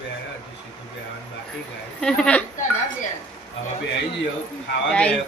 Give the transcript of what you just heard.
હજુ સીધું બેહવાનું બાકી ગાઈસ. હવે બે આવી ગયો ખાવા. Guys.